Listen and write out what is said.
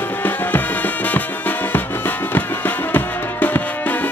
(no speech)